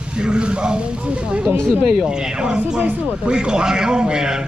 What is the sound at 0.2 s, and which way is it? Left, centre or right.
Speech, right.